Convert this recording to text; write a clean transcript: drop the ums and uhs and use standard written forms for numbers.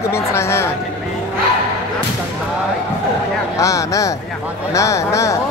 គឺមានស្នេហា បាទ ណែណែណែ។